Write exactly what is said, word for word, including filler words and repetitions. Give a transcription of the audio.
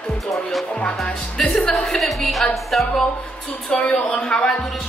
Tutorial. Oh my gosh, this is not gonna be a thorough tutorial on how I do this.